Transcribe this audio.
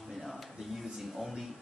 They're using only